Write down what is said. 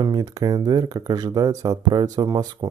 МИД КНДР, как ожидается, отправится в Москву.